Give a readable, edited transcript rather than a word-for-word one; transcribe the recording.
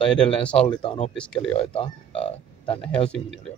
Edelleen sallitaan opiskelijoita tänne Helsingin.